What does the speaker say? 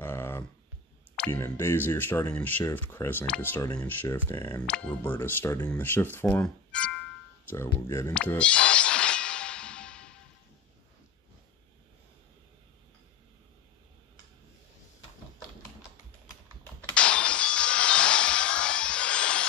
Fina and Daisy are starting in shift, Kresnik is starting in shift, and Roberta's starting in the shift form. So we'll get into it.